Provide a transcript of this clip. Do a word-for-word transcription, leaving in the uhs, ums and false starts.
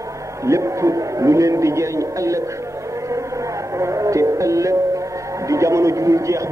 Lépp lu leen di jëriñ ëllëg, te ëllëg di jamono judul jeex.